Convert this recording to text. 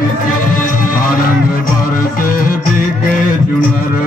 रंग बरसे भीगे चुनर।